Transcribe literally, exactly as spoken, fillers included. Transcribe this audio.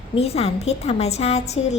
มีสารพิษธรรมชาติชื่อ